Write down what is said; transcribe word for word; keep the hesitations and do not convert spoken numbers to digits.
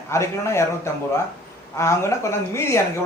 அரை கிலோனா இரநூத்தி ஐம்பது ரூபா. அவங்க என்ன பண்ணாங்க, மீதி எனக்கு.